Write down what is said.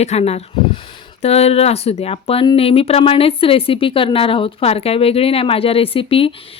खाणार. तर असू दे, आपण नेहमीप्रमाणेच रेसिपी करणार आहोत, फार काय वेगळी नाही. माझ्या रेसिपी.